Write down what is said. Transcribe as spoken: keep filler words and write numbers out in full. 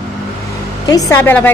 Quem sabe ela vai